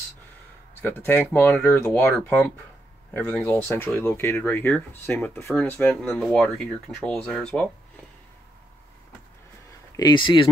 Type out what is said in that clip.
It's got the tank monitor, the water pump, everything's all centrally located right here. Same with the furnace vent, and then the water heater control is there as well. AC is